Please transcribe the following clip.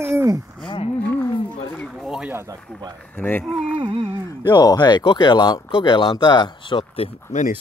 Varsinkin kun ohjaa tai kuvaa. Niin. Joo, hei, kokeillaan tää shotti. Meni.